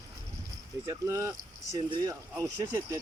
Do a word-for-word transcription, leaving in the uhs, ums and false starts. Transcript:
त्याच्यातनं सेंद्रिय अंशच येते.